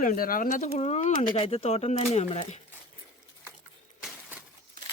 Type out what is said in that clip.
ഉണ്ട് റബ്ബറിനകത്ത് ഫുള്ളുണ്ട്. കൈത്ത തോട്ടം തന്നെ നമ്മുടെ.